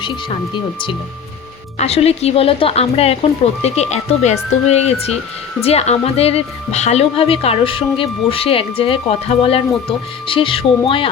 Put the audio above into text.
শান্তি হচ্ছিল। আসলে কি বলতো, আমরা এখন প্রত্যেকে এত ব্যস্ত হয়ে গেছি যে আমাদের ভালোভাবে কারোর সঙ্গে বসে এক জায়গায় কথা বলার মতো সে সময়।